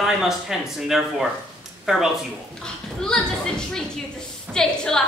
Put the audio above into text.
I must hence, and therefore, farewell to you all. Let us entreat you to stay till